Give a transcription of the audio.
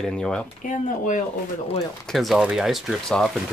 In the oil. In the oil over the oil. Because all the ice drips off and